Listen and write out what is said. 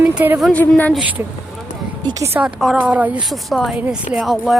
Telefon cebimden düştü. 2 saat ara ara Yusuf'la, Enes'le, Allah.